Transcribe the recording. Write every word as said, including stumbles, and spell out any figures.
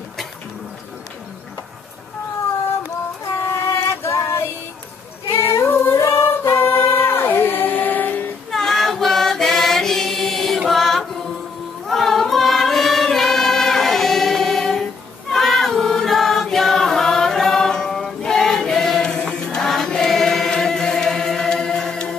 Ngai kĩhurũko naguo ũtheri waku ũmwarĩre ahurũke ũhoro.